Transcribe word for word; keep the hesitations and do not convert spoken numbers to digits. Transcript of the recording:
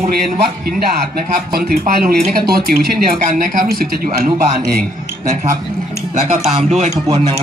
เรียนวัดหินดาดนะครับ คนถือป้ายโรงเรียนนี่ก็ตัวจิ๋วเช่นเดียวกันนะครับ รู้สึกจะอยู่อนุบาลเองนะครับ แล้วก็ตามด้วยขบวนนาง